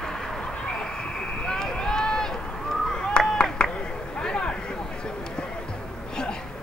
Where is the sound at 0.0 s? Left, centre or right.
Centre.